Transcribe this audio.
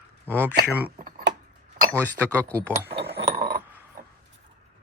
В общем, ось така купа.